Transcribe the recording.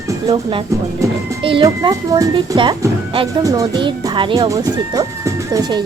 লোকনাথ মন্দিরে। এই লোকনাথ মন্দিরটা একদম নদীর ধারে অবস্থিত, তো সেই